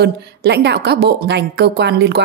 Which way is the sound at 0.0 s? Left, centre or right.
Right.